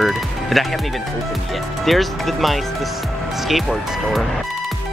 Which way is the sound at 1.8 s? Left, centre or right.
Centre.